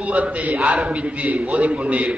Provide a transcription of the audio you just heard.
சூரத்தை ஆரம்பித்து ஓதிக்கொண்டே.